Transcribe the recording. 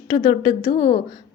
ಇಷ್ಟು ದೊಡ್ಡದ್ದು.